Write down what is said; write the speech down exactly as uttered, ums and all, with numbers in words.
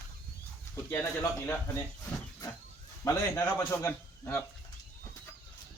กุญแจน่าจะล็อกอีกแล้วคันนี้ นะมาเลยนะครับมาชมกันนะครับ